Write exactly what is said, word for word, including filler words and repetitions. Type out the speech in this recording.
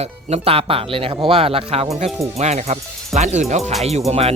น้ำตาปาดเลยนะครับ เพราะว่าราคาค่อนข้างถูกมากนะครับ ร้านอื่นเขาขายอยู่ประมาณ